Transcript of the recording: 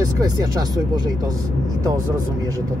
Jest kwestia czasu i może i to zrozumie, że to.